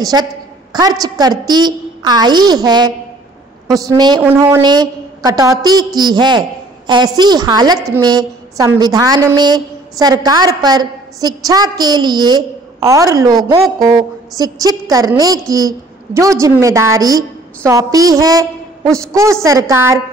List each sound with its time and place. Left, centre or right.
0.0 s a woman's voice: centre